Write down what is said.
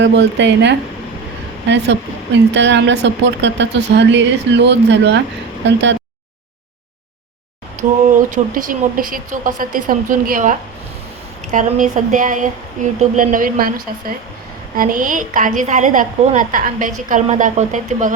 बोलताय ना आणि इंस्टाग्रामला सपोर्ट करता तो झाले लोच झालो हा. नंतर छोटीशी मोठीशी चूक असतात ती समजून घ्यावा, कारण मी सध्या यूट्यूबला नवीन माणूस असं आहे. आणि काजी झाले दाखवून, आता आंब्याची कलमा दाखवत आहे ते बघा.